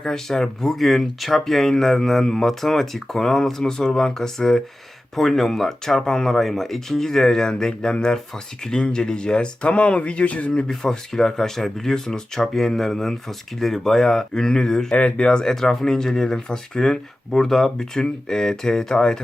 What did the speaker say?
Arkadaşlar, bugün Çap Yayınları'nın matematik konu anlatımı soru bankası polinomlar, çarpanlar ayırma, ikinci dereceden denklemler fasikülü inceleyeceğiz. Tamamı video çözümlü bir fasikül arkadaşlar, biliyorsunuz Çap Yayınları'nın fasikülleri bayağı ünlüdür. Evet, biraz etrafını inceleyelim fasikülün. Burada bütün TYT, AYT.